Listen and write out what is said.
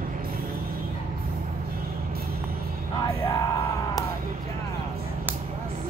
Ah, yeah, good job.